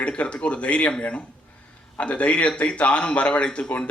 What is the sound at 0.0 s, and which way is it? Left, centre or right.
Speech, left.